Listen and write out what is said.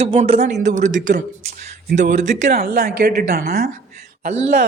இது போன்று தான் இந்த ஒரு திக்ரும். இந்த ஒரு திக்ரை அல்லாஹ் கேட்டுட்டானா அல்லாஹ்.